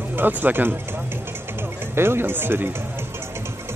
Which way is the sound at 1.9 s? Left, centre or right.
Right.